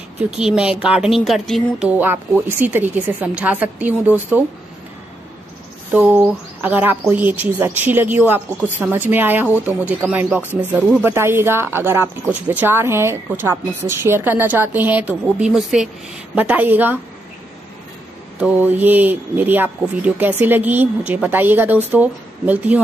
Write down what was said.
क्योंकि मैं गार्डनिंग करती हूँ तो आपको इसी तरीके से समझा सकती हूँ दोस्तों। तो अगर आपको ये चीज़ अच्छी लगी हो, आपको कुछ समझ में आया हो तो मुझे कमेंट बॉक्स में ज़रूर बताइएगा। अगर आपके कुछ विचार हैं, कुछ आप मुझसे शेयर करना चाहते हैं तो वो भी मुझसे बताइएगा। तो ये मेरी आपको वीडियो कैसी लगी मुझे बताइएगा दोस्तों। मिलती हूँ।